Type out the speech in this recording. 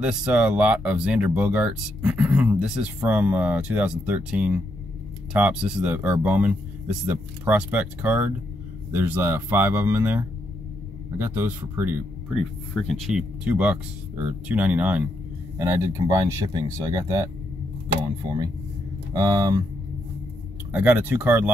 This lot of Xander Bogaerts. This is from 2013 Topps. This is the, or Bowman. This is the prospect card. There's 5 of them in there. I got those for pretty freaking cheap, $2 or $2.99, and I did combined shipping, so I got that going for me. I got a 2-card lot.